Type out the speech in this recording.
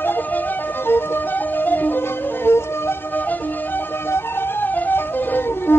(no speech)